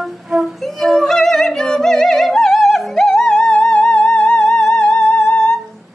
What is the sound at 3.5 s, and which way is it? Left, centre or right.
Music, centre.